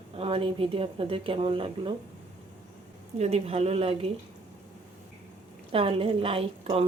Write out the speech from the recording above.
আমার এই ভিডিও আপনাদের কেমন লাগলো? যদি ভালো লাগে তাহলে লাইক, কমেন্ট।